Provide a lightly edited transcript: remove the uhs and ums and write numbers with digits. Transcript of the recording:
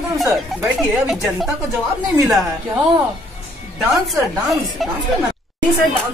Sir बैठिए, अभी जनता को जवाब नहीं मिला है। क्या? Dance sir, dance dance करना। Sir dance.